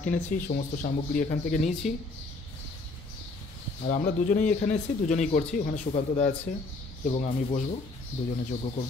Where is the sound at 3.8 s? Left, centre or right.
Left.